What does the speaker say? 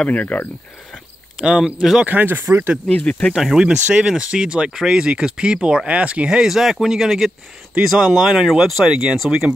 In your garden. There's all kinds of fruit that needs to be picked on here. We've been saving the seeds like crazy because people are asking, hey, Zach, when are you going to get these online on your website again so we can